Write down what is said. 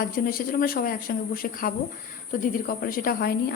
জন্য এসেছিলো, আমরা সবাই একসঙ্গে বসে খাবো। তো দিদির কপালে সেটা হয়নি।